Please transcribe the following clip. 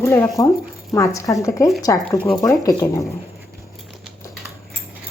এরকম মাঝখান থেকে চার টুকরো করে কেটে নেব।